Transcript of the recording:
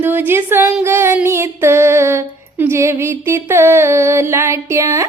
तुझी संगनीत जेवी तित लाट्या.